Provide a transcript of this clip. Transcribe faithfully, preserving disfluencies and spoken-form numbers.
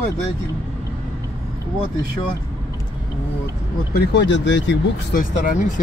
До этих вот еще. Вот, вот приходят до этих букв с той стороны все.